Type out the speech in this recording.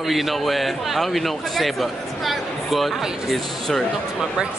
I don't really know what to say, but God is sorry. Knocked my breast.